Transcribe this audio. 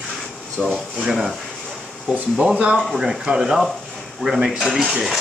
So we're gonna pull some bones out, we're gonna cut it up, we're gonna make ceviche.